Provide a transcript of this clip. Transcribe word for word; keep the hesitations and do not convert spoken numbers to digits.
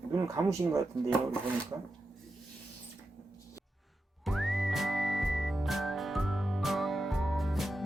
눈 감으신 것 같은데요, 우리 보니까.